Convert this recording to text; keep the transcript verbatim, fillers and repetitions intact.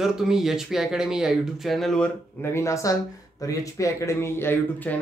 जर तुम्ही H P academy या यूट्यूब चॅनलवर नवीन असाल तर H P academy या यूट्यूब चॅनल.